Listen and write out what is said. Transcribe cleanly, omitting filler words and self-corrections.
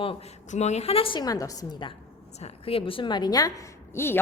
구멍에 하나씩만 넣습니다. 자, 그게 무슨 말이냐? 이